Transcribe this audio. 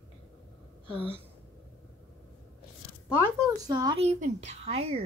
Huh? Barlow's not even tired.